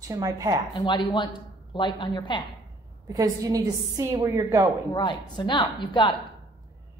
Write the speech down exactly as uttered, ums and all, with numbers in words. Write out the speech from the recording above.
To my path. And why do you want light on your path? Because you need to see where you're going. Right. So now you've got it.